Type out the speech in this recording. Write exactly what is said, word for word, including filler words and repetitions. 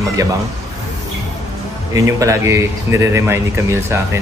Magyabang. Yun yung palagi nire-remind ni Camille sa akin.